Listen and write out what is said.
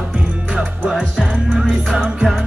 กินครับว่าฉันมันไม่สำคัญ